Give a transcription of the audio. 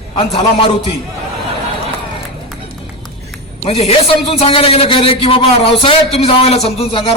आणि झाला मारुती. म्हणजे हे समजून सांगायला गेलं खरे की बाबा रावसाहेब, तुम्ही जावायला समजून सांगा.